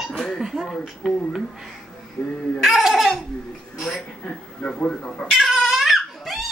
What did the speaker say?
Je couru et le bout est en partie.